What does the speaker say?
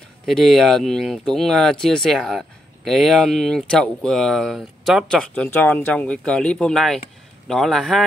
Thế thì cũng chia sẻ cái chậu chót trọt tròn tròn trong cái clip hôm nay, đó là hai.